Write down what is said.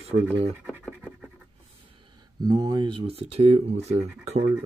For the noise with the tape, with the card.